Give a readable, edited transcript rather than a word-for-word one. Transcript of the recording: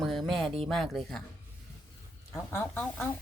มือแม่ดีมากเลยค่ะ เอาเอาเอาเอา